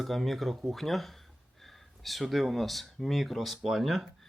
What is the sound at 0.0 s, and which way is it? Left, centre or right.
Speech, centre.